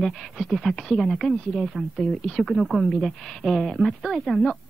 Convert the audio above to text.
で、そして作詞が中西礼さんという異色のコンビで、松任谷さんの。